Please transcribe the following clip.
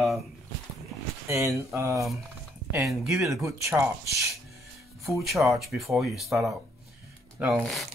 And give it a good charge, full charge before you start out. Now,